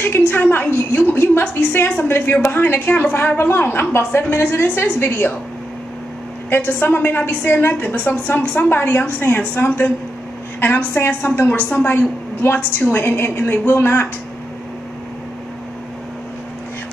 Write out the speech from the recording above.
Taking time out, you must be saying something if you're behind the camera for however long. I'm about 7 minutes of this video. And to some, I may not be saying nothing, but somebody, I'm saying something. And I'm saying something where somebody wants to and they will not.